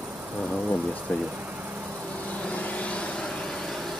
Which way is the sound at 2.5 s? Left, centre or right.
Left.